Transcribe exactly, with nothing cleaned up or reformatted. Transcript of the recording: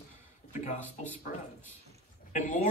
The gospel spreads. And more